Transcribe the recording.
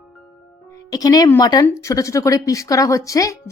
এখানে মাটন ছোট ছোট করে পিস করা হচ্ছে।